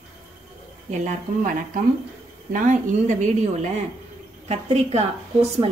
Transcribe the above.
எல்லாருக்கும் வணக்கம். நான் இந்த வீடியோவில் கத்திரிக்காய் கோஸ்மல்.